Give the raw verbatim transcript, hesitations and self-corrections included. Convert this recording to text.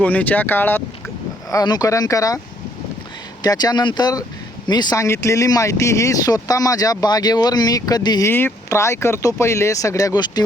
गोणीच्या काळात अनुकरण करा. त्याच्यानंतर मी सांगितलेली माहिती ही स्वतः माझ्या बागेवर मी कधीही ट्राय करतो पहिले सगळ्या गोष्टी.